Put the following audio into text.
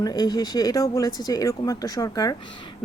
সে এটাও বলেছে যে এরকম একটা সরকার।